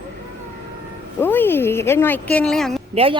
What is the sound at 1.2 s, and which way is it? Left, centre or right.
Speech, centre.